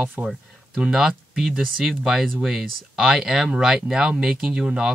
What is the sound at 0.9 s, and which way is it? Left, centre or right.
Speech, centre.